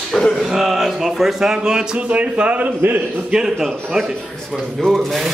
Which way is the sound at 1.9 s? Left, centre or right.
Right.